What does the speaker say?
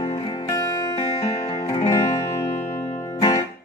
(no speech)